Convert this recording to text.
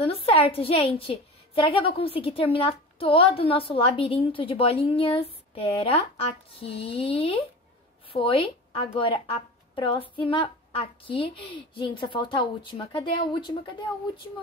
Dando certo, gente. Será que eu vou conseguir terminar todo o nosso labirinto de bolinhas? Pera, aqui. Foi. Agora a próxima aqui. Gente, só falta a última. Cadê a última? Cadê a última?